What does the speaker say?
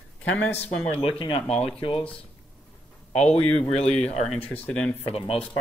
Chemists, when we're looking at molecules, all we really are interested in for the most part